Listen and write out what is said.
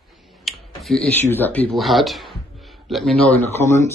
A few issues that people had. Let me know in the comments.